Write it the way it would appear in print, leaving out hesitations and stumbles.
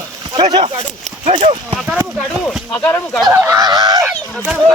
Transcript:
ખેંચો, ખેંચો. આગારે હું કાઢું, આગારે હું કાઢું. આગારે.